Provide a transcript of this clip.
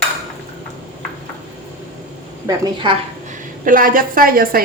แบบนี้ค่ะ เวลายัดไส้อย่าใส่